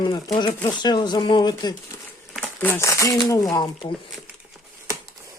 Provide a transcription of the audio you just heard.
Мене теж просили замовити настільну лампу.